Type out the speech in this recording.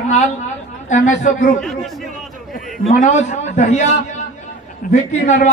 Karnal MSO group, Manoj Dahiya, Vicky Narwal.